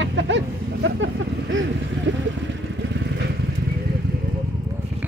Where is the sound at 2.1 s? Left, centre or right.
Right.